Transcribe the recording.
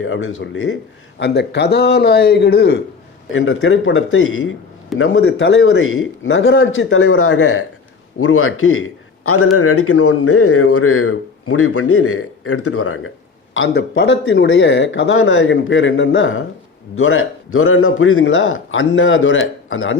அப்படின்னு சொல்லி அந்த கதாநாயகடு என்ற திரைப்படத்தை நமது தலைவரை நகராட்சி தலைவராக உருவாக்கி அதில் நடிக்கணும்னு ஒரு முடிவு பண்ணி எடுத்துகிட்டு வராங்க. அந்த படத்தினுடைய கதாநாயகன் பேர் என்னன்னா துரை. துரைன்னா புரியுதுங்களா? அண்ணா துரை. அந்த